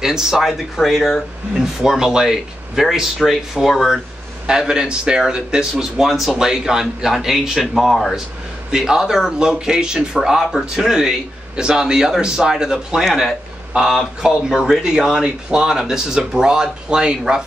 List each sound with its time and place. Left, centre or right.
0.0 s speech: centre
4.5 s speech: centre
8.7 s speech: centre
14.2 s speech: centre